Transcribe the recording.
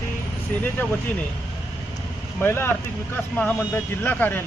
सेनेच्या वतीने महिला आर्थिक विकास महामंडळ जिल्हा कार्यालय.